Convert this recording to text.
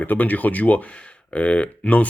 To będzie chodziło non.